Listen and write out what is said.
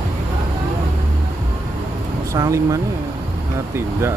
Saliman ini tindak.